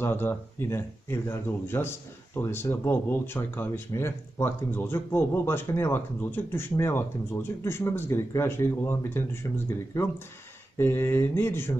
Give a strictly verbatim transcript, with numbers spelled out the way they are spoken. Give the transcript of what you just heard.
Yine evlerde olacağız. Dolayısıyla bol bol çay kahve içmeye vaktimiz olacak. Bol bol başka neye vaktimiz olacak? Düşünmeye vaktimiz olacak. Düşünmemiz gerekiyor. Her şeyi olan biteni düşünmemiz gerekiyor. Ee, neyi düşünmemiz